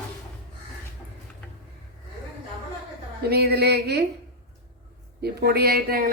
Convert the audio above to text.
ഇനി ഇതിലേക്ക് ഈ പൊടിയായിട്ട് ഞങ്ങൾ.